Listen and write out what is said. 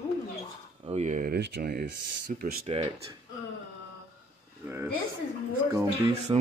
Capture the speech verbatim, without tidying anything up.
Oh yeah, this joint is super stacked. Uh, Yes. This is more It's gonna be some.